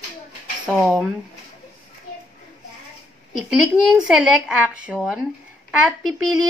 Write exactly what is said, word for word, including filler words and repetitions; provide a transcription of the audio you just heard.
So, i-click nyo yung select action at pipili.